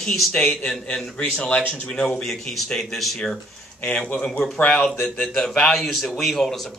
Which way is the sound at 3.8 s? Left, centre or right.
Centre.